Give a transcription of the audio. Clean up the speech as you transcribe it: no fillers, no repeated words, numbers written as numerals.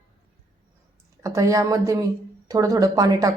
आता यामध्ये मी थोडं थोडं पाणी टाकून.